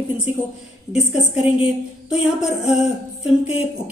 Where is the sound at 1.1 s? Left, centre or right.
Left.